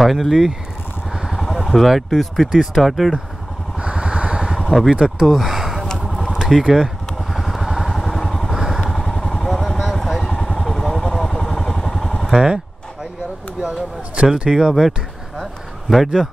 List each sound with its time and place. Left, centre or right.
0.0 s speech: centre
3.8 s vehicle: right
4.6 s speech: centre
5.2 s a sound: centre
6.7 s vehicle: centre
8.5 s motorcycle: centre
9.1 s vehicle: centre
12.3 s speech: centre
13.6 s a sound: centre
15.9 s speech: centre